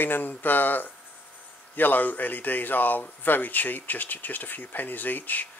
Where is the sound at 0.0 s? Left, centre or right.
Left.